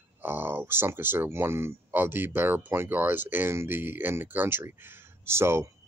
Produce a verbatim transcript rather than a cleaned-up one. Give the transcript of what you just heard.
Uh, some consider one of the better point guards in the in the country. So.